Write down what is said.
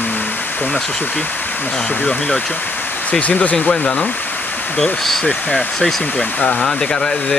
Con una Suzuki 2008. 650, ¿no? 650. Ajá, de